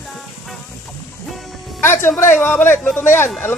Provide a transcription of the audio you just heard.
At syempre mga kabalit, luto na yan. Alam